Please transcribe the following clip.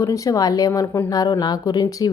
గురించి వాళ్ళు ఏమనుకుంటున్నారో, నా గురించి.